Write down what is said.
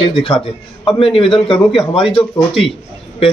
दिखाते। अब मैं निवेदन करूं कि हमारी जो पोती।